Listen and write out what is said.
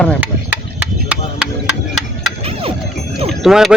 नाही आपला. तुम्हाला.